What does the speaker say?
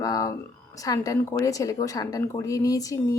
স্নান টান করে ছেলেকেও স্নান টান করিয়ে নিয়েছি। নিয়ে।